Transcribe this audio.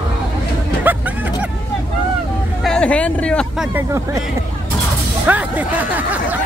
El Henry va a que comer.